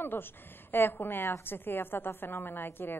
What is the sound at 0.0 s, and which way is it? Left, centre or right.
A woman's voice, left.